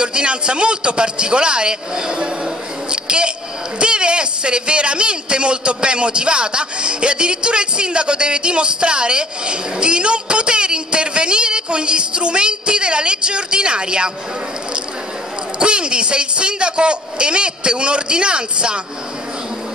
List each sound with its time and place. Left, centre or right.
0.0 s a man's voice: right
2.9 s a sound: right
3.8 s a man's voice: right
15.6 s a man's voice: right